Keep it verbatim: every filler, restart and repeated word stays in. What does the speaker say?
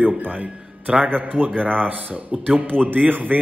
Meu Pai, traga a tua graça, o teu poder venha.